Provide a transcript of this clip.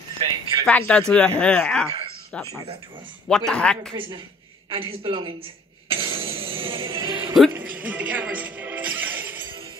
Back to the hair. What the heck? Prisoner and his belongings. The cameras.